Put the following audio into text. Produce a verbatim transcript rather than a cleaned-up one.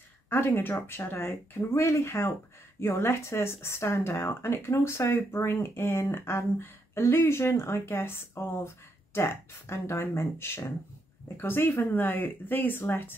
Adding a drop shadow can really help your letters stand out, and it can also bring in an illusion, I guess, of depth and dimension, because even though these letters